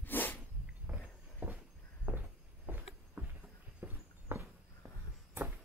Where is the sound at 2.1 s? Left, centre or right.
Right.